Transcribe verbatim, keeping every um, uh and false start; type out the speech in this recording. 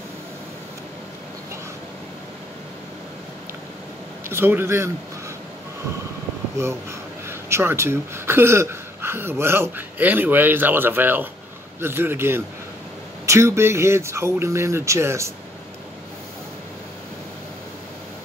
Just hold it in. Well, try to. Well, anyways, that was a fail. Let's do it again. Two big hits holding in the chest.